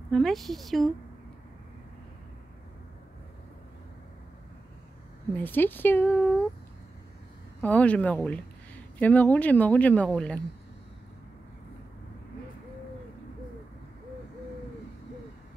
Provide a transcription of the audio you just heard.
Maman chouchou. Ma chouchou. Oh, je me roule. Je me roule, je me roule, je me roule.